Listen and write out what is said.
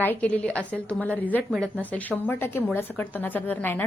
Try केलेली असेल, तुम्हाला रिझल्ट मिळत नसेल, 100% मुळासकट तणाचा जर नायनाट.